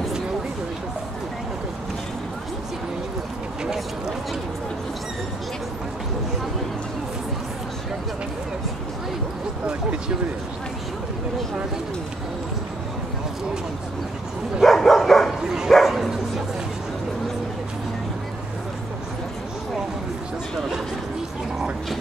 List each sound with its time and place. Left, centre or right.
9.7 s speech: centre
14.6 s dog: centre
15.4 s dog: centre
15.7 s bow-wow: centre